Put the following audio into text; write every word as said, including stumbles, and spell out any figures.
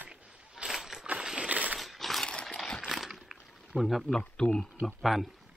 คุณครับดอกตูมดอกบาน